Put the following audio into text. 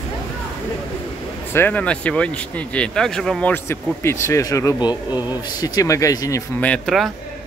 Цены на сегодняшний день. Также вы можете купить свежую рыбу в сети магазинов Метро.